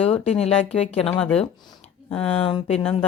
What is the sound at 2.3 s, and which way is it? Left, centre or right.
Speech, left.